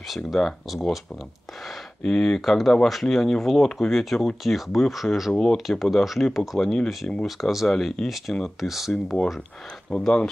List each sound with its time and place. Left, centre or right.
0.1 s speech: centre
2.0 s speech: centre
5.3 s speech: centre
7.6 s speech: centre
8.9 s speech: centre